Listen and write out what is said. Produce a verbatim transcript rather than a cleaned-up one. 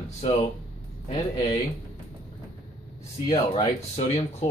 So N A C L, right? Sodium chloride.